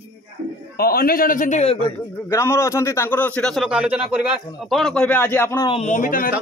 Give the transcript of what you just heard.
ଅନ୍ୟ ଜଣେ ଅଛନ୍ତି, ଗ୍ରାମର ଅଛନ୍ତି, ତାଙ୍କର ସିଧାସଳଖ ଆଲୋଚନା କରିବା। କ'ଣ କହିବେ ଆଜି ଆପଣ ମମିତା ମେହେର?